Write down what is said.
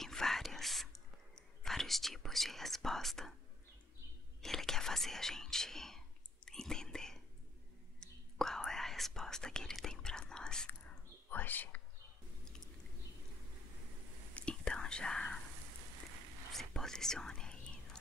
Vários tipos de resposta. E Ele quer fazer a gente entender qual é a resposta que Ele tem para nós hoje. Então já se posicione aí.